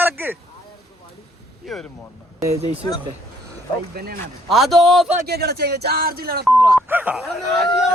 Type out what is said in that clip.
ഈ ഒരു മൊണ്ണ. അത് ഓഫ് ആക്കിയേക്കണ, ചാർജ് ഇല്ലടാ പൂറ.